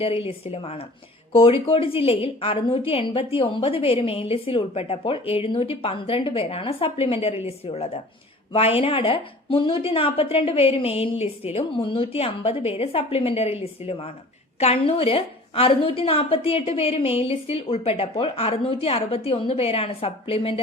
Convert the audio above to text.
ലിസ്റ്റിലുമാണ്. കോഴിക്കോട് ജില്ലയിൽ 689 പേര് മെയിൻ ലിസ്റ്റിൽ ഉൾപ്പെട്ടപ്പോൾ 712 പേരാണ് സപ്ലിമെന്ററി ലിസ്റ്റിലുള്ളത്. വയനാട് 342 പേര് മെയിൻ ലിസ്റ്റിലും 350 പേര് സപ്ലിമെന്ററി ലിസ്റ്റിലുമാണ്. കണ്ണൂര് 648 പേര് മെയിൻ ലിസ്റ്റിൽ ഉൾപ്പെട്ടപ്പോൾ 661 പേരാണ് സപ്ലിമെന്ററി.